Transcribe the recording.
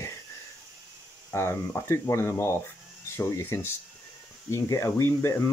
I took one of them off so you can get a wee bit of